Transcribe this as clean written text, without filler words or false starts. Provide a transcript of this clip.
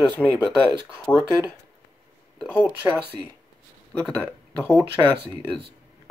Just me, but that is crooked. The whole chassis. Look at that. The whole chassis is